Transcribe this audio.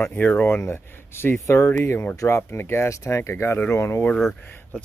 Here on the C30, and we're dropping the gas tank. I got it on order. Let's